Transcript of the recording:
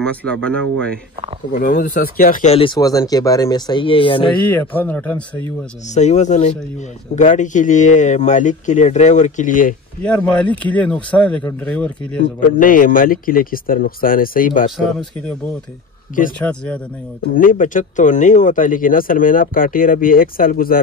मसला बना हुआ है। तो महमूद साहब क्या ख्याल इस वज़न के बारे में, सही है या नहीं? सही है, 15 टन सही वज़न है। सही वज़न है। सही वज़न। गाड़ी के लिए, मालिक के लिए, ड्राइवर के लिए? यार मालिक के लिए नुकसान है, लेकिन ड्राइवर के लिए नहीं, मालिक के लिए किस तरह नुकसान है? सही बात करो। नुकसान उसके लिए बहुत है, बचत ज्यादा नहीं होता। नहीं, बचत तो नहीं होता, लेकिन असल में ना आपका टीर अभी एक साल गुजार।